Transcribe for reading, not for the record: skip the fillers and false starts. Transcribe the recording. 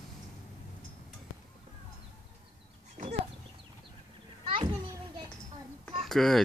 I can even get on top. Good.